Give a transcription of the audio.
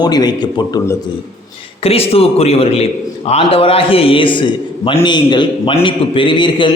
மூடி வைக்கப்பட்டுள்ளது. கிறிஸ்துவுக்குரியவர்களே, ஆண்டவராகிய இயேசு மன்னியுங்கள், மன்னிப்பு பெறுவீர்கள்.